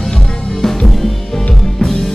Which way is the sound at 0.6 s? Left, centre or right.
Centre.